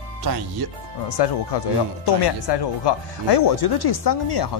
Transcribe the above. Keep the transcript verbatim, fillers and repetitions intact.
蘸一，嗯，三十五克左右，豆面三十五克。哎，我觉得这三个面好。